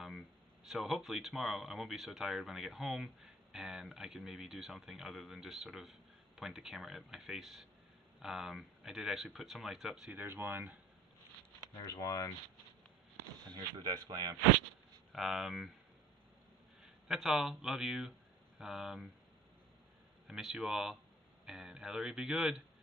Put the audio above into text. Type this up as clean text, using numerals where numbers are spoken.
So hopefully tomorrow I won't be so tired when I get home, and I can maybe do something other than just sort of point the camera at my face. I did actually put some lights up. See, there's one, there's one, and here's the desk lamp. That's all. Love you. I miss you all. And Ellery, be good.